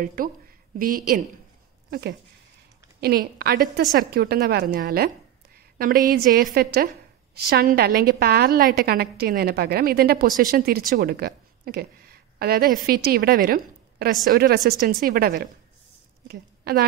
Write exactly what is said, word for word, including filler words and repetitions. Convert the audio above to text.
To V in. Okay, ഇനി അടുത്ത circuit എന്ന് പറഞ്ഞാൽ നമ്മുടെ ഈ ജെഫെറ്റ് ഷണ്ട് അല്ലെങ്കിൽ പാരലായിട്ട് കണക്ട് ചെയ്യുന്നതിന് പകരം ഇതിന്റെ പൊസിഷൻ തിരിച്ചു കൊടുക്കുക. ഓക്കെ, അതായത് F E T ഇവിടെ വരും, റെസ് ഒരു റെസിസ്റ്റൻസ് ഇവിടെ വരും. ഓക്കെ, അതാണ്.